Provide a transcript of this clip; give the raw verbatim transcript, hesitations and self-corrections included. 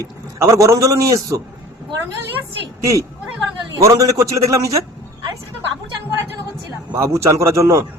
আবার গরম জলও নিয়ে এসছো। গরম জল নিয়ে আসছি। কি? কোথায় গরম জল নিয়ে? গরম জল করছিলে দেখলাম নিচে। আরে সেটা তো বাবুর চান করার জন্য করছিলাম। বাবু চান করার জন্য।